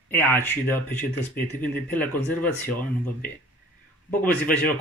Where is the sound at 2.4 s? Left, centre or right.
Left.